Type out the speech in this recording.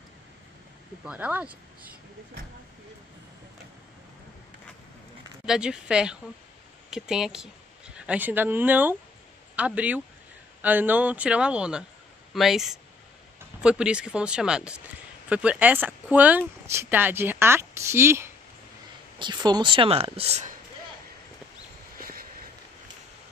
E bora lá, gente. Da de ferro que tem aqui. A gente ainda não abriu, não tiramos a lona, mas foi por isso que fomos chamados. Foi por essa quantidade aqui que fomos chamados.